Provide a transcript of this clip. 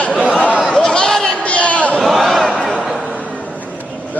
Johar NTR.